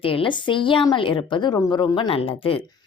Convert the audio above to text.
7 செய்யாமல் இருப்பது ரொம்ப ரொம்ப நல்லது.